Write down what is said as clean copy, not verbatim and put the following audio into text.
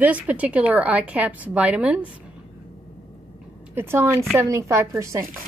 This particular ICaps vitamins, it's on 75%